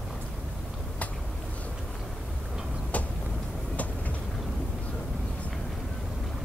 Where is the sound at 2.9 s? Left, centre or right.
Left.